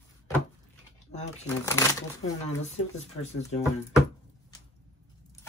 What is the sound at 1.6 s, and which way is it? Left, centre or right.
Speech, centre.